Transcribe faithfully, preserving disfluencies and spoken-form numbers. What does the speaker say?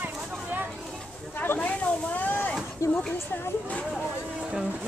You move inside.